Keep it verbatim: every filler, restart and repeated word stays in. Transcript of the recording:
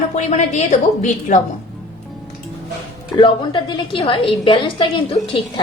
পরিমাণে দিয়ে দেবো বিট লবণ। লবণটা দিলে কি হয়, এই ব্যালেন্সটা কিন্তু ঠিক থাকে।